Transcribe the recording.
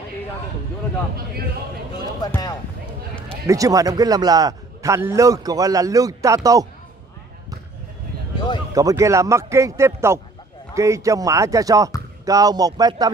Đi chụp hình ông Kính Lâm là Thành Lương, còn gọi là Lương Tato. Còn bên kia là Mắt Kiến tiếp tục kỳ cho Mã Cha So, cao 1m8.